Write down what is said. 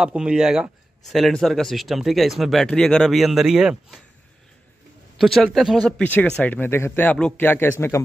आपको मिल जाएगा साइलेंसर का सिस्टम, ठीक है। इसमें बैटरी अगर अभी अंदर ही है तो चलते हैं थोड़ा सा पीछे के साइड में, देखते हैं आप लोग क्या क्या इसमें।